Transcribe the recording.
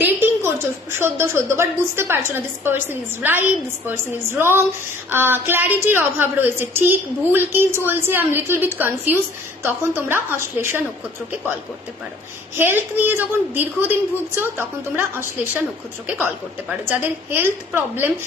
Dating করছো সদ্য সদ্য, বাট বুঝতে পারছো না this person is right, this person is wrong, ক্ল্যারিটির অভাব রয়েছে, ঠিক ভুল কি চলছে, I am little bit confuse, তখন তোমরা অশ্লেষা নক্ষত্রকে কল করতে পারো। হেলথ নিয়ে যখন দীর্ঘদিন ভুগছো তখন তোমরা অশ্লেষা নক্ষত্রকে কল করতে পারো। যাদের হেলথ প্রবলেম।